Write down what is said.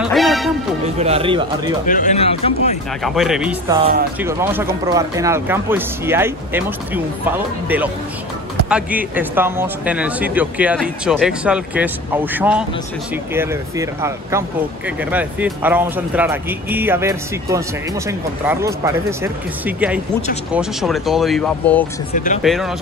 Hay en Alcampo. Es verdad, arriba, arriba. Pero en el Alcampo hay. En Alcampo hay revistas. Chicos, vamos a comprobar en Alcampo y si hay, hemos triunfado de locos. Aquí estamos en el sitio que ha dicho Exal, que es Auchan. No sé si quiere decir Alcampo, qué querrá decir. Ahora vamos a entrar aquí y a ver si conseguimos encontrarlos. Parece ser que sí que hay muchas cosas, sobre todo de Viva Box, etcétera. Pero no